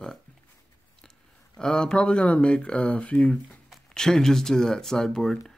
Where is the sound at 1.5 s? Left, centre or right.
Centre.